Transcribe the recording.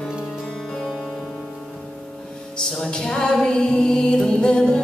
So I carry the memory.